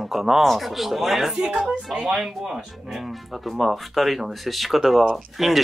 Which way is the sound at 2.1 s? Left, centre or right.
Centre.